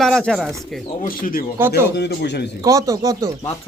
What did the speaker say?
লাড়াচাড়া আজকে। অবশ্যই দিব। কত? দেওয়ার জন্যই তো পয়সা নিছি। কত কত? মাত্র।